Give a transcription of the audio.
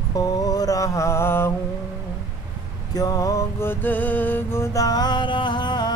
खो रहा हूँ, क्यों गुदगुदा रहा।